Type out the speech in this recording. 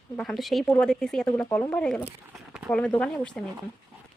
বাহ, আমি তো সেই পড়ুয়া দেখতেছি, এতগুলো কলম বার হয়ে গেল, কলমের দোকানে বসছি আমি একদম।